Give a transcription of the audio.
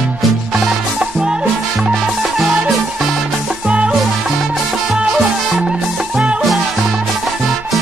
(no speech)